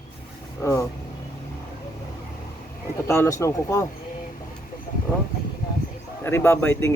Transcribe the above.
Oh. Ang tatalas ng kuko. Oh. Ari babait din.